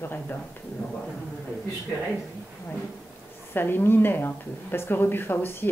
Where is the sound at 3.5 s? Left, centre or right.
Left.